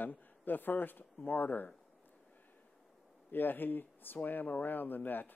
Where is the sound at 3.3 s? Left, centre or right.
Left.